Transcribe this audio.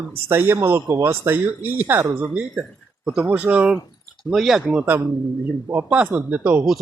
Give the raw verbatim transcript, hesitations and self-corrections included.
Стає молоковоз, стаю і я, розумієте? Тому що, ну як, ну там їм опасно для того.